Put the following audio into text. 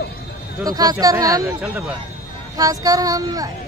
तो खासकर हम।